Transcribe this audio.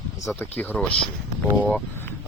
За такі гроші. Бо